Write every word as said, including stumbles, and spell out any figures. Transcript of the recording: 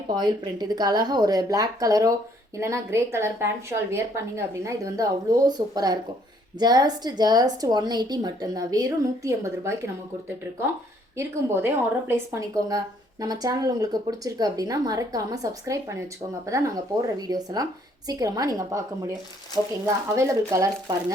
Oil print. இதுக்கு அழகாக ஒரு பிளாக் கலரோ இல்லைனா grey colour pant shawl wear பண்ணீங்க அப்படின்னா இது வந்து அவ்வளோ சூப்பராக இருக்கும். Just just one eighty மட்டும்தான். வெறும் நூற்றி எண்பது ரூபாய்க்கு நம்ம கொடுத்துட்ருக்கோம். இருக்கும்போதே ஆர்டர் ப்ளேஸ் பண்ணிக்கோங்க. நம்ம சேனல் உங்களுக்கு பிடிச்சிருக்கு அப்படின்னா மறக்காமல் சப்ஸ்கிரைப் பண்ணி வச்சுக்கோங்க. அப்போ தான் நாங்கள் போடுற வீடியோஸ் எல்லாம் சீக்கிரமாக நீங்கள் பார்க்க முடியும். ஓகேங்களா? அவைலபிள் கலர்ஸ் பாருங்கள்.